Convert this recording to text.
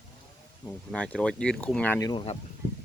โอ้นายจรวดยืนคุมงานอยู่นู่นครับ